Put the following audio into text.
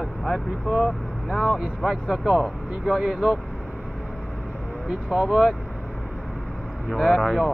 I prefer now is right circle. Figure 8 look. Pitch forward. Left Yaw right. Yaw.